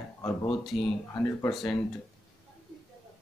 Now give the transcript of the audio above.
और बहुत ही 100%।